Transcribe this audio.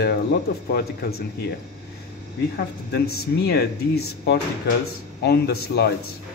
There are a lot of particles in here. We have to then smear these particles on the slides.